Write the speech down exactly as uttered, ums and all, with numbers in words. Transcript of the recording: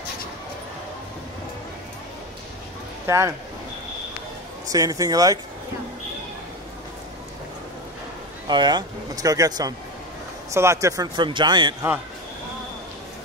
Cannon, see anything you like? Yeah. Oh yeah? Let's go get some. It's a lot different from Giant, huh?